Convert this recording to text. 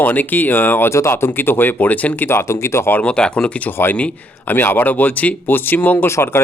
অনেকেই অযথা আতঙ্কিত হয়ে পড়েছেন, কিন্তু আতঙ্কিত হওয়ার মতো এখনও কিছু হয়নি। আমি আবারও বলছি, পশ্চিমবঙ্গ সরকারের।